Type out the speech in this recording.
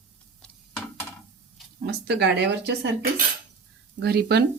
मस्त गाड्यावरच्या सारखेच घरी पण.